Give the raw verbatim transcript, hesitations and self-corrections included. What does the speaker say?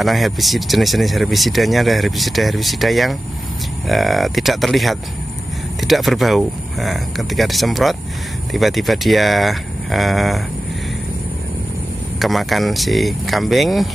Karena herbisida, jenis-jenis herbisidanya ada herbisida-herbisida yang uh, tidak terlihat, tidak berbau. Nah, ketika disemprot, tiba-tiba dia uh, kemakan si kambing.